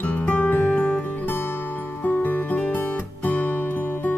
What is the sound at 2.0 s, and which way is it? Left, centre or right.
Music, left.